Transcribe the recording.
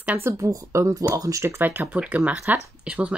Ganze Buch irgendwo auch ein Stück weit kaputt gemacht hat. Ich muss mal